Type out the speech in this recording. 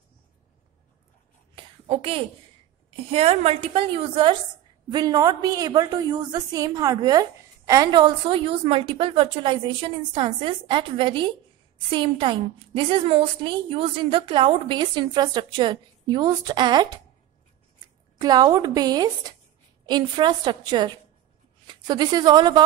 Okay, here multiple users will not be able to use the same hardware and also use multiple virtualization instances at very same time. This is mostly used in the cloud-based infrastructure, used at cloud-based infrastructure. So this is all about.